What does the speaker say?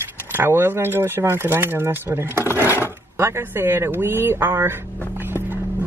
I was gonna go with Shavonta, but I ain't gonna mess with her. Like I said, we are